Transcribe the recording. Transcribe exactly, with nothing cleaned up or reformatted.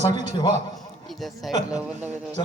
ठेवा. इथं साईडला.